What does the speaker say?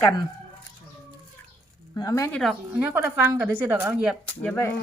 กัน เอาแม่นที่ดอกอันนี้คนละฟังกันเดี๋ยวสิดอกเอาเหยียบเหยียบไว้